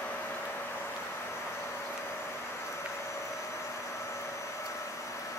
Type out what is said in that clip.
(no speech)